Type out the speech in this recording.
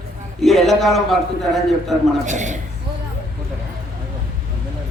ఇక ఎల్లకాలం బతుకుతారని చెప్తారు మన పెద్దలు.